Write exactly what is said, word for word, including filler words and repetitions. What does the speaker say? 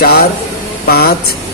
চার পাঁচ।